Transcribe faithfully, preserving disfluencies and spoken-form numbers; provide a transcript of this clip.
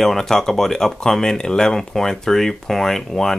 I want to talk about the upcoming eleven point three point one.